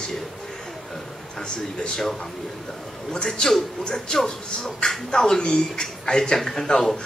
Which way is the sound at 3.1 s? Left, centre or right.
Centre.